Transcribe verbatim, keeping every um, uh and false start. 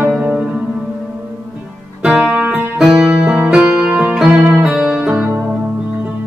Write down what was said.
(no speech)